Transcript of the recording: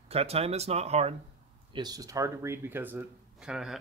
Cut time is not hard. It's just hard to read because it kind of